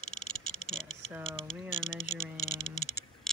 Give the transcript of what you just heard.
Yeah, so we are measuring.